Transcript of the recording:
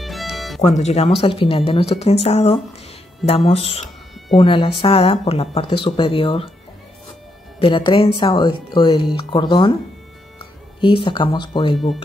Cuando llegamos al final de nuestro trenzado, damos una lazada por la parte superior de la trenza o del cordón y sacamos por el bucle.